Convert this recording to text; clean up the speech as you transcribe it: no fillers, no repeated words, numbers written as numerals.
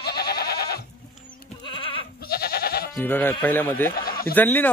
ही बघा पहिल्यामध्ये ही जनली ना.